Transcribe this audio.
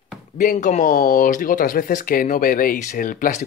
Bien, como os digo otras veces que no veréis el plástico.